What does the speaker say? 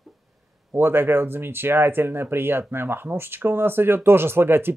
Вот такая вот замечательная, приятная махнушечка у нас идет. Тоже с логотипом.